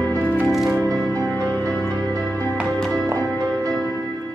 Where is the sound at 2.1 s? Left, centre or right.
Left.